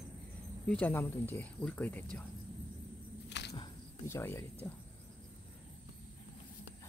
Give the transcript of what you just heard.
유자나무도 이제 우리 거이 됐죠. 유자가 열렸죠.